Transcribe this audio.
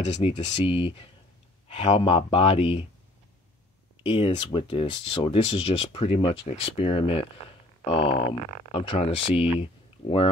I just need to see how my body is with this. So this is just pretty much an experiment. I'm trying to see where